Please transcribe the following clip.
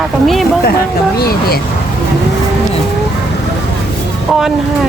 ก็มีเบิ่ง ก็มีเด้ อ่อนให้